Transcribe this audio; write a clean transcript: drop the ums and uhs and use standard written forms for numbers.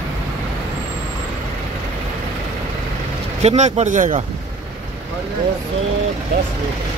कितना पड़ जाएगा? 210।